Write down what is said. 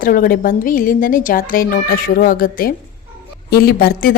ಒಳಗಡೆ ಬಂದ್ವಿ. ಇಲ್ಲಿಂದನೇ ಜಾತ್ರೆ ನೋಟ ಶುರು ಆಗುತ್ತೆ. ಇಲ್ಲಿ ಬರ್ತಿದ್ದ.